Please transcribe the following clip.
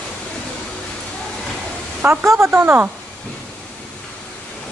好，胳膊动动。